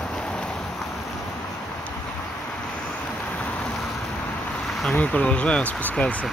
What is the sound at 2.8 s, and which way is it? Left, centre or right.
Vehicle, left.